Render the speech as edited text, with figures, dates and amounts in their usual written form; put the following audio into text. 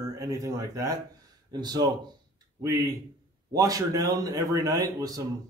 Or anything like that. And so we wash her down every night with some